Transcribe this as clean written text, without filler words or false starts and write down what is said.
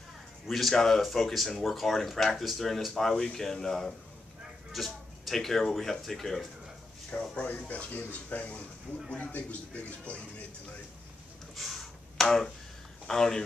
We just got to focus and work hard and practice during this bye week and just take care of what we have to take care of. Kyle, probably your best game as a Penguin. What do you think was the biggest play you made tonight? I don't even.